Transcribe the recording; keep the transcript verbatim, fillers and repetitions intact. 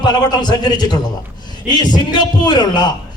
പലവട്ടം സഞ്ചരിച്ചിട്ടുള്ളത്. ഈ സിംഗപ്പൂരുള്ള.